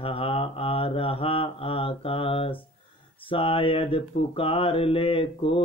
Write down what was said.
आ रहा आकाश, शायद पुकार ले।